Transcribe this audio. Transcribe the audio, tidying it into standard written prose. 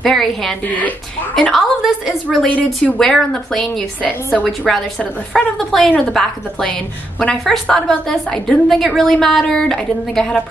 Very handy. And all of this is related to where on the plane you sit. So would you rather sit at the front of the plane or the back of the plane? When I first thought about this, I didn't think it really mattered. I didn't think I had a